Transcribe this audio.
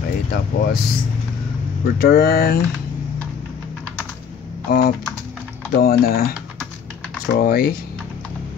Okay, tapos Return of Donna Troy.